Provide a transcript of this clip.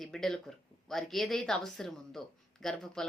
బిడ్డల కొరకు వారికి ఏదైతే అవసరం ఉందో గర్భఫలం.